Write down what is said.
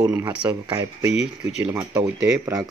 លំហាត់សិស្សពូកែ2គឺជាលំហាត់តូចទេប្រើ។